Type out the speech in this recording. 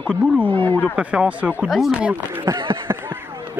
Coup de boule ou de préférence coup de boule ou...